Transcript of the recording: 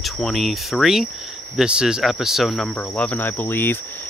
23. This is episode number 11, I believe.